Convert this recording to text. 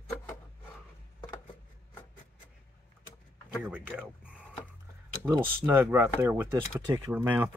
Here we go. A little snug right there with this particular manifold.